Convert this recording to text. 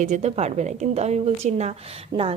যেতে পারবে না। কিন্তু আমি বলছি না না।